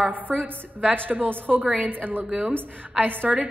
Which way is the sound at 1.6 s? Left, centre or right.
Right.